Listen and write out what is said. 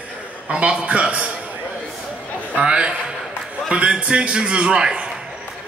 I'm about to cuss. All right? But the intentions is right.